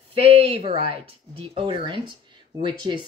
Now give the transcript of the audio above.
Favorite deodorant, which is